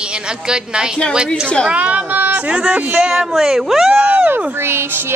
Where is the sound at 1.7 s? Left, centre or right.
Right.